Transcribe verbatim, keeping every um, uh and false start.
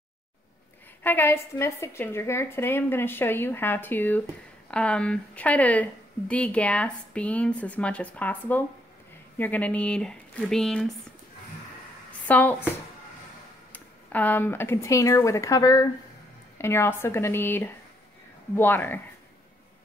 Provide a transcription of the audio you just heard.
Hi guys, Domestic Ginger here. Today I'm gonna show you how to um, try to degas beans as much as possible. You're gonna need your beans, salt, um, a container with a cover, and you're also gonna need water.